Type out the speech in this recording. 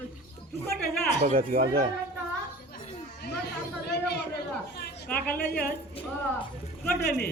तू कुठे जा? बघत आज. काकाला ये. कुठे?